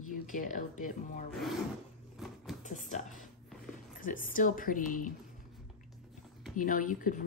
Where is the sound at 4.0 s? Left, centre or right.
Left.